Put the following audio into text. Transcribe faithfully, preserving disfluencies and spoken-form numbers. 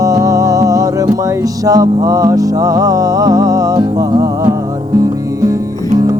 মাইশা ভাষা পানি রে।